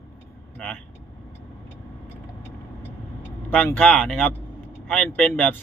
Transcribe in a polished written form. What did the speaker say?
นะ ตั้งค่านะครับ ให้เป็นแบบ